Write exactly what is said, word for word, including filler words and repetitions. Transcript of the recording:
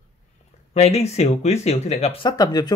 Ngày Đinh Sửu, Quý Sửu thì lại gặp sát tập nhập.